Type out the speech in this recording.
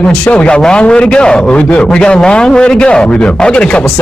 Show. We got a long way to go. We do. We got a long way to go. We do. I'll get a couple.